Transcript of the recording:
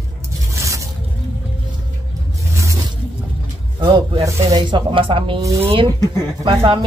Oh, Bu RT wae iso kok Mas Amin. Mas Amin.